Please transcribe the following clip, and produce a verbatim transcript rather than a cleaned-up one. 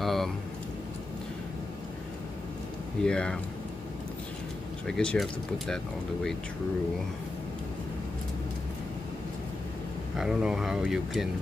Um, yeah. So I guess you have to put that all the way through. I don't know how you can.